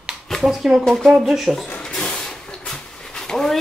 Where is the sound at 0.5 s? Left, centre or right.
Centre.